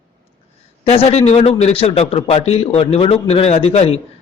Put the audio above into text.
त्यासाठी निवडणूक निरीक्षक डॉक्टर पाटील व निवडणूक निर्णय अधिकारी.